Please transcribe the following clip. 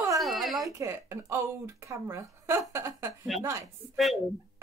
I like it. An old camera. Yeah. Nice. Film.